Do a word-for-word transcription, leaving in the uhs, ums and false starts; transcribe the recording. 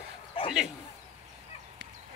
Liggen.